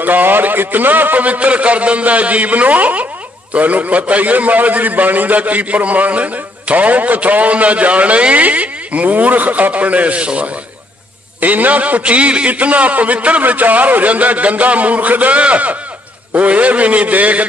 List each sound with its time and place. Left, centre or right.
0.0 s a man's voice: right
11.4 s a man's voice: right